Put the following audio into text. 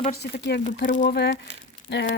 Zobaczcie, takie jakby perłowe.